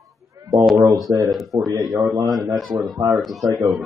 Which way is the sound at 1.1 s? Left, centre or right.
Right.